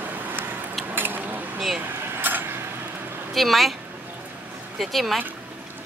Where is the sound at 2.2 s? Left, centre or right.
Right.